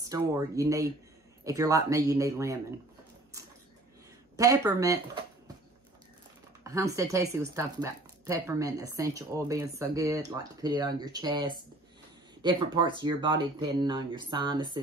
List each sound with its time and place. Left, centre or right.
0.0 s speech: centre
4.4 s speech: centre
6.6 s speech: centre